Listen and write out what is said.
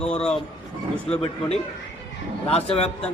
గౌరవం దృష్టిలో పెట్టుకొని రాష్ట్ర వ్యాప్తంగా.